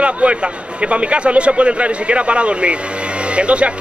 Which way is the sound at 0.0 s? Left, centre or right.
Right.